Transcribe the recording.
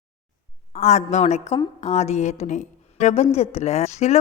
ஆத்ம வணக்கம். ஆதியே துணை. பிரபஞ்சத்தில் சில